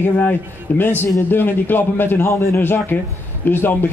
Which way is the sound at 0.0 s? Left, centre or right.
Left.